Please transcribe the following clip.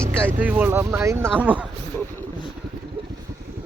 Kai thui bo lam nai nam.